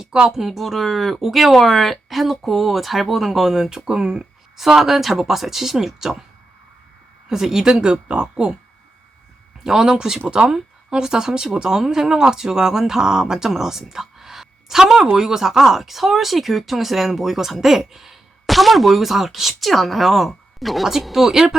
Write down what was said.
이과 공부를 5개월 해놓고 잘 보는 거는 조금, 수학은 잘 못 봤어요. 76점. 그래서 2등급 나왔고, 영어는 95점, 한국사 35점, 생명과학, 지구과학은 다 만점 나왔습니다. 3월 모의고사가 서울시 교육청에서 내는 모의고사인데 3월 모의고사가 그렇게 쉽진 않아요. 아직도 1,